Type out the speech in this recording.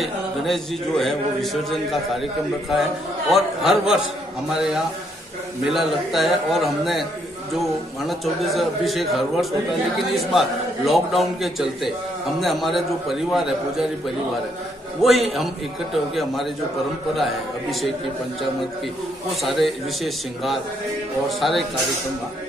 गणेश जी जो है वो विसर्जन का कार्यक्रम रखा है और हर वर्ष हमारे यहाँ मेला लगता है और हमने जो गणेश चौथी से अभिषेक हर वर्ष होता है, लेकिन इस बार लॉकडाउन के चलते हमने हमारे जो परिवार है, पुजारी परिवार है, वही हम इकट्ठे होकर हमारी जो परंपरा है अभिषेक की, पंचामृत की, वो सारे विशेष श्रृंगार और सारे कार्यक्रम।